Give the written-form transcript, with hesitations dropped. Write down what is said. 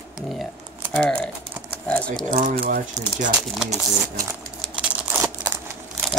Yeah. Alright. That's cool. I'm currently watching the Japanese right now.